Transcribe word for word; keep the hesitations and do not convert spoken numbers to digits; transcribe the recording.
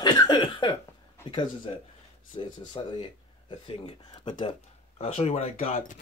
Because it's a it's a slightly a thing. But uh, I'll show you what I got.